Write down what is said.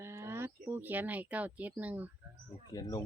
ด ปู่เขียนให้ 971 เขียนลง